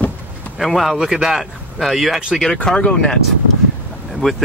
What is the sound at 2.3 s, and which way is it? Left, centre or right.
Speech, centre.